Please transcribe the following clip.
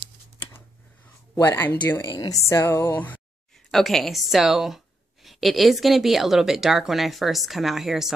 what I'm doing. So, okay, so it is going to be a little bit dark when I first come out here, so